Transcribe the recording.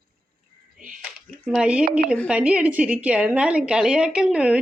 വയ്യെങ്കിലും പനിയടിച്ചിരിക്കുക, എന്നാലും കളിയാക്കലിന്.